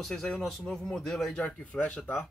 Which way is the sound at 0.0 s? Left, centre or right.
Centre.